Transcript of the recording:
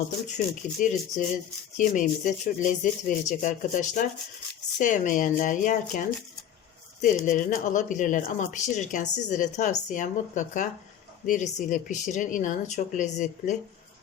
Çünkü deri yemeğimize çok lezzet verecek arkadaşlar. Sevmeyenler yerken derilerini alabilirler. Ama pişirirken sizlere tavsiyem mutlaka derisiyle pişirin. İnanın çok lezzetli.